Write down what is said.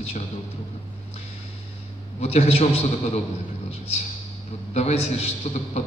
Плеча друг друга. Вот я хочу вам что-то подобное предложить. Вот давайте что-то подобное.